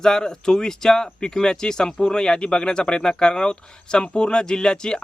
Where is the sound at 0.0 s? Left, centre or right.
Centre.